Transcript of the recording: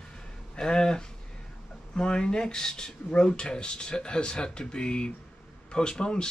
My next road test has had to be postponed.